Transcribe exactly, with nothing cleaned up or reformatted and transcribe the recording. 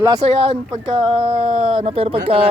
Lasa yan pagka ano, pero pagka.